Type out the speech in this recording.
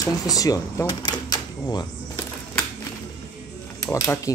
Como funciona? Então, vamos lá. Vou colocar aqui.